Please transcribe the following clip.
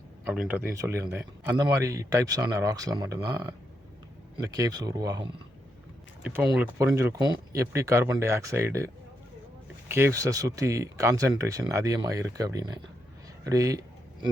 அப்படின்றதையும் சொல்லியிருந்தேன். அந்த மாதிரி டைப்ஸான ராக்ஸில் மட்டும்தான் இந்த கேவ்ஸ் உருவாகும். இப்போ உங்களுக்கு புரிஞ்சிருக்கும் எப்படி கார்பன் டை ஆக்சைடு கேவ்ஸை சுற்றி கான்சன்ட்ரேஷன் அதிகமாக இருக்குது அப்படின்னு. இப்படி.